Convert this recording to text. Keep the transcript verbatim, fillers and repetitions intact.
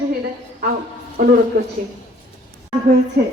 অনুরোধ করছি। হয়েছে।